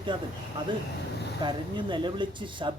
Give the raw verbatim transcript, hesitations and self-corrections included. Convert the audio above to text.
അത് കരഞ്ഞ് നിലവിളിച്ച്.